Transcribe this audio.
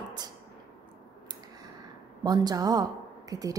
먼저 그들은